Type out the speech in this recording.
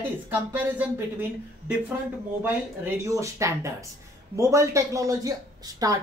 Is comparison between different mobile radio standards. Mobile technology start.